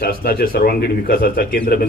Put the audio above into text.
शासनाच्या सर्वांगीण विकासाचा केंद्रबिंदू.